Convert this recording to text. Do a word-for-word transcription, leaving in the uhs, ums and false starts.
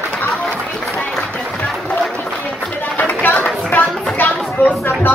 Ausgezeichnet. Dann holen wir sie jetzt mit einem ganz, ganz, ganz großen Applaus.